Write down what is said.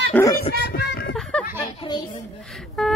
Chris.